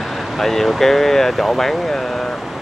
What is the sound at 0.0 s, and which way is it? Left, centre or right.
Speech, centre.